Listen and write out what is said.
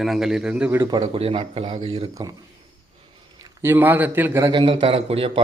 தினங்களிலிருந்து விடுபடக்கூடிய நாட்களாக இருக்கும். இம்மாதத்தில் கிரகங்கள் தரக்கூடிய